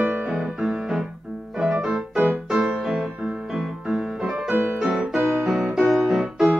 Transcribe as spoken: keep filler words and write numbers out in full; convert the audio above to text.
(no speech)